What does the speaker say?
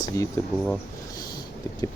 Сидіти було таке.